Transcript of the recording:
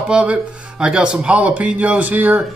Of it. I got some jalapenos here.